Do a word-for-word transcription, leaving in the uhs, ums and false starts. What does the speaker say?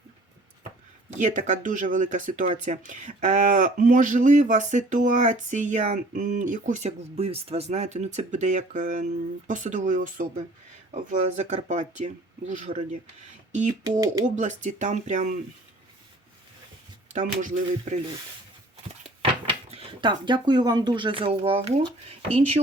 Є така дуже велика ситуація. Е, можлива ситуація м, якогось як вбивства, знаєте, ну це буде як е, м, посадової особи в Закарпатті, в Ужгороді. І по області там прям там можливий прильот. Так, дякую вам дуже за увагу. Інші.